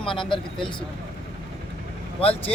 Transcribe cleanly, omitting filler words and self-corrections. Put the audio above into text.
మనందరికీ తెలుసు. వాళ్ళు.